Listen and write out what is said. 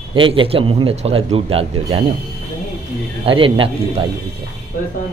ए, ये क्या मुंह में थोड़ा दूध डाल दो, जानो। अरे ना पी पाई। परेशान।